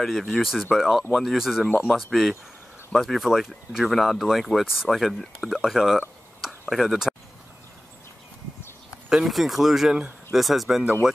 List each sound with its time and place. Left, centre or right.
0.0 s speech: centre
5.7 s a sound: centre
6.7 s speech: centre
9.1 s speech: centre